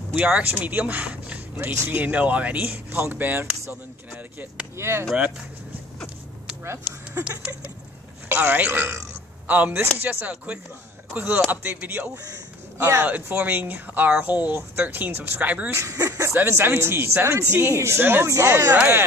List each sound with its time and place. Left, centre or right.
0.1 s speech: centre
4.7 s speech: right
7.2 s a sound: centre
8.3 s speech: right
12.7 s speech: right
13.0 s speech: right
15.7 s speech: right